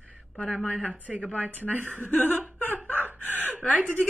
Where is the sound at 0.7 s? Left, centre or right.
Right.